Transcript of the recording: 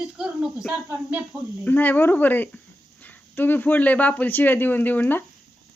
करू नको, सरपण मी फोडले. नाही, बरोबर आहे. तुम्ही फोडलंय बापूला शिव्या देऊन देऊन ना.